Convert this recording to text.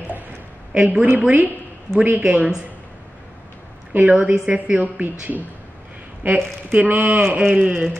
El Booty Booty Booty Gains. Y luego dice Feel Peachy. Tiene el